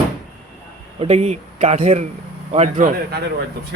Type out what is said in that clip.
ওটা কি কাঠের ওয়ার্ড্রোব? কাঠের ওয়ার্ডরোব।